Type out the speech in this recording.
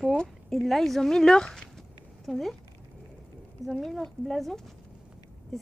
Et là, ils ont mis leur... Attendez. Ils ont mis leur blason.